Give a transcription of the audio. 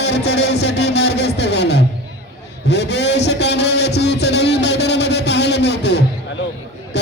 चढाईसाठी मार्गस्थ झाला. योगेश कांबळे याची चढाई मैदानामध्ये पाहायला मिळते.